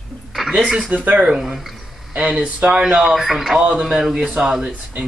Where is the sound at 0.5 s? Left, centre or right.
Centre.